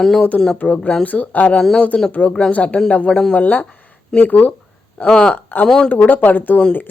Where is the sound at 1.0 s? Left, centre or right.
Left.